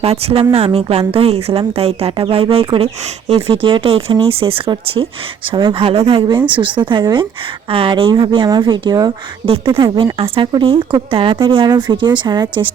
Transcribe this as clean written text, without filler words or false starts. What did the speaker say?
পারছিলাম না, আমি ক্লান্ত হয়ে গেছিলাম, তাই tata bye bye করে এই ভিডিওটা এখানেই শেষ করছি। সবাই ভালো থাকবেন, সুস্থ থাকবেন, আর এইভাবেই আমার ভিডিও দেখতে থাকবেন। আশা করি খুব তাড়াতাড়ি আরও ভিডিও ছাড়ার চেষ্টা।